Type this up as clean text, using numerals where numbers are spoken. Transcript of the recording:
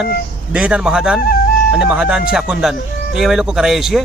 દેહદાન મહાદાન અને મહાદાન છે આખુંદાન, તે અમે લોકો કરાવીએ છીએ.